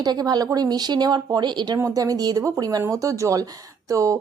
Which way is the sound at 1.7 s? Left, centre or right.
Right.